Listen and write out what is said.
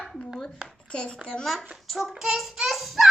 Bu testimi çok testi.